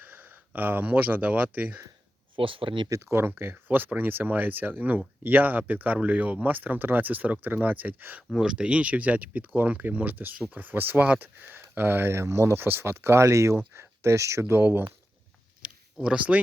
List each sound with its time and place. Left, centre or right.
0.0 s speech: right
3.0 s speech: right
8.3 s speech: centre; by 14.8 s right
15.6 s a sound: centre